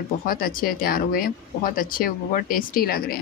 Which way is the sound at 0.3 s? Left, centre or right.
Left.